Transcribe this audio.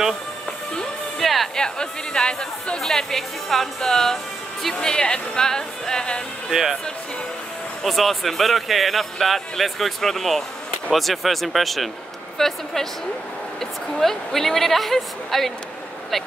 Yeah, it was really nice. I'm so glad we actually found the jeepney and the bus, and so cheap. It was awesome, but okay, enough of that. Let's go explore the mall. What's your first impression? First impression, it's cool, really, really nice. I mean, like